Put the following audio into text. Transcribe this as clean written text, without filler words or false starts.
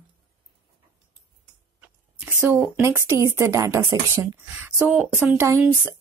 So next is the data section. So sometimes